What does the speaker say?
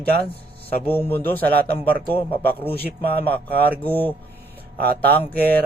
Dyan sa buong mundo, sa lahat ng barko, mapa-cruise ship man, mga cargo, tanker.